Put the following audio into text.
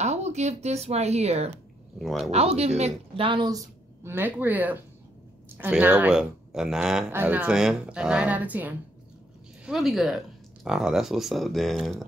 I will give this right here. Right, I will give McDonald's McRib a 9. A 9 out of 10? A 9 out of 10. Really good. Oh, that's what's up then.